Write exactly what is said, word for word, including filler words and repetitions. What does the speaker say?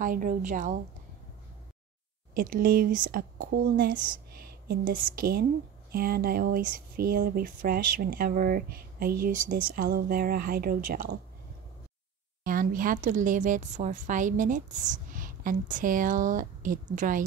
Hydrogel. It leaves a coolness in the skin, and I always feel refreshed whenever I use this aloe vera hydrogel. And we have to leave it for five minutes until it dries.